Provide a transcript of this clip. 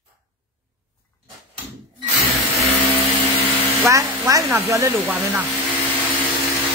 Why na viọ lele owa mwẹ na?